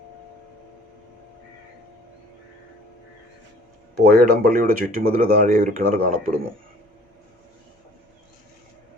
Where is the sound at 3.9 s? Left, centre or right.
Right.